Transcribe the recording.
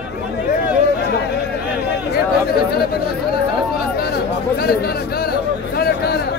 15, 15.5, 16, 16.5, 17, 17.5, 18, 18.5।